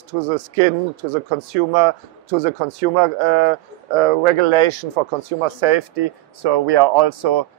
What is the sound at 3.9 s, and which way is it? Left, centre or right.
Speech, right.